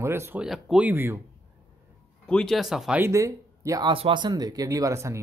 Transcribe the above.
कांग्रेस हो या कोई भी हो, कोई चाहे सफाई दे या आश्वासन दे कि अगली बार ऐसा नहीं।